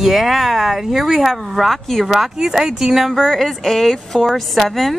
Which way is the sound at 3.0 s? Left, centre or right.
Centre.